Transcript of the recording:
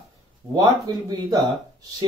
What will be the